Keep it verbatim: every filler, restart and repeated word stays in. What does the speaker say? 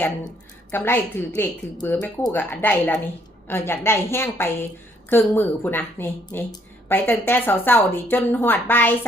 อันกำไรถือเลขถือเบอร์แม่ครู่ก็ได้แล้วนี่เอออยากได้แห้งไปเครื่องมือพุ่นนะนี่นี่ไปตั้งแต่เช้าๆดิจนฮอดบ่าย